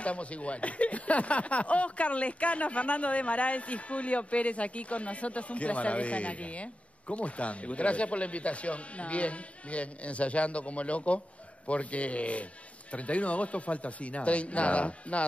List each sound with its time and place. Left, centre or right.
0.0 s speech: left